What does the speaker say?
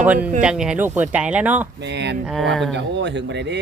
เพิ่นจังให้ลูกเปิดใจแล้วเนาะ แม่น ເພາະວ່າເພິ່ນກໍ ໂອ້ຍ ເຫິງບໍ່ໄດ້ເດ